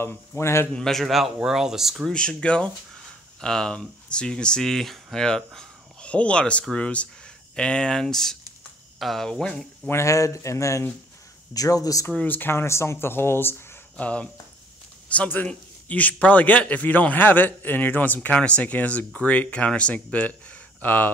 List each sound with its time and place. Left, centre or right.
0.0 s speech: left
0.7 s speech: centre
2.0 s a man's voice: centre
9.8 s speech: left
11.5 s speech: left
12.3 s speech: left
13.9 s a man's voice: left